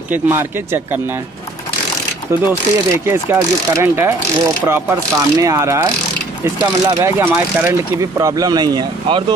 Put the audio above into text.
Kick मार के check करना है। तो दोस्तों ये देखिए इसका जो करंट है वो प्रॉपर सामने आ रहा है, इसका मतलब है कि हमारे करंट की भी प्रॉब्लम नहीं है। और।